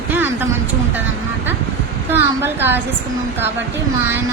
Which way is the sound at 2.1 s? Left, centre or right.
Centre.